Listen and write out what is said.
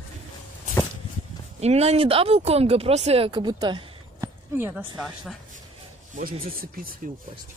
Именно не double конго, просто как будто... Нет, это страшно. Можно зацепиться и упасть.